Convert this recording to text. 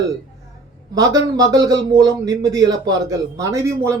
மகன் மகள்கள் மூலம் நிம்மதி இழப்பார்கள். மனைவி மூலம்.